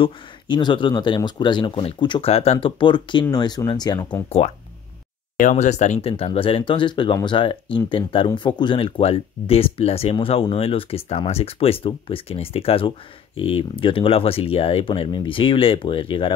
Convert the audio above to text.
Y nosotros no tenemos cura sino con el cucho cada tanto porque no es un anciano con Koa. ¿Qué vamos a estar intentando hacer entonces? Pues vamos a intentar un focus en el cual desplacemos a uno de los que está más expuesto, pues que en este caso yo tengo la facilidad de ponerme invisible, de poder llegar a